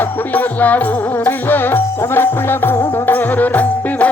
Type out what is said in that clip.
குடியெல்லாம் ஊரிலே குமரிக்குள்ள 3 பேரு 2.